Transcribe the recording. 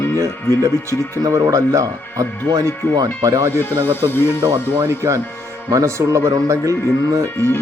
വിലപിച്ചിരിക്കുന്നവരോടല്ല, അധ്വാനിക്കുവാൻ, പരാജയത്തിനകത്ത് വീണ്ടും അധ്വാനിക്കാൻ മനസ്സുള്ളവരുണ്ടെങ്കിൽ ഇന്ന് ഈ